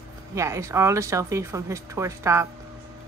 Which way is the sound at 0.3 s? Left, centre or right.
Centre.